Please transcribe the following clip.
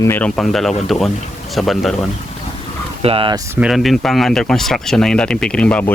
Meron pang dalawa doon sa banda roon. Plus, meron din pang under construction na yung dating piggery baboy.